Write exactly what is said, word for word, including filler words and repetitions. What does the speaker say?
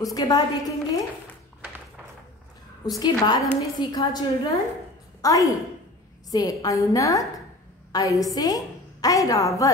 उसके बाद देखेंगे, उसके बाद हमने सीखा चिल्ड्रन I से ऐनक, आई से ऐरावत।